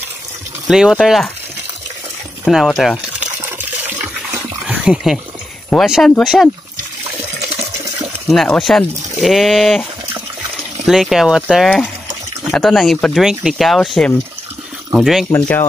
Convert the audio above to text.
Play water lah. Na water. Wash hand, wash hand. Na, wash hand. Eh. Play ka water. Ato nang ipa-drink ni Cow Sim. Mo drink man cow.